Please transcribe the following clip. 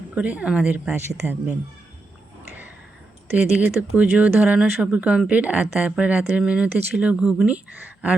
করে আমাদের পাশে থাকবেন। তো এদিকে তো পুজো ধরানো সবই কমপ্লিট। আর তারপরে রাতের মেনুতে ছিল ঘুগনি আর।